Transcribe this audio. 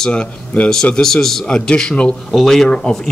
So this is additional layer of